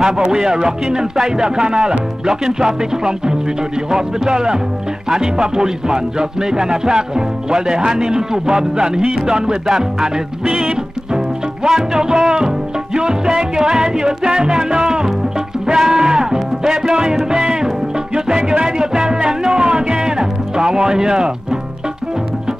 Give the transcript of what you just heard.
Have a way of rocking inside the canal, blocking traffic from Queen Street to the hospital. And if a policeman just make an attack, well, they hand him two bobs and he done with that. And it's beep. Want to go? You shake your head, you tell them no. Bruh, they blow in vain. You shake your head, you tell them no again. Someone here.